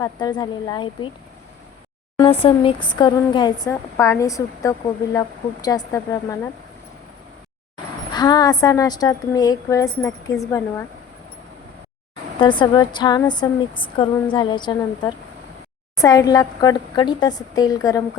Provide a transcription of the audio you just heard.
पातळ झालेलं आहे पीठ. असं मिक्स करून घ्यायचं. पाणी सुटतं कोबीला खूप जास्त प्रमाणात. हा असा नाश्ता तुम्ही एक वेळेस नक्कीच बनवा. तर सगळं छान असं मिक्स करून झाल्याच्या नंतर साईडला कडकडीत असं तेल गरम.